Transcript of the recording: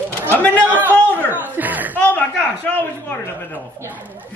A manila folder! Oh my gosh, I always wanted a manila folder.